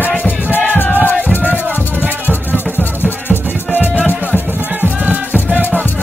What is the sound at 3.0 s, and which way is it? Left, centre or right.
Music, left.